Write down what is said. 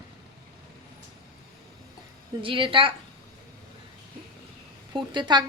জিরেটা ফুটতে থাকবে।